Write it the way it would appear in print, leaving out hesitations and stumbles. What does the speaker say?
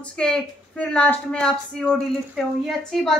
के फिर लास्ट में आप COD लिखते हो, ये अच्छी बात।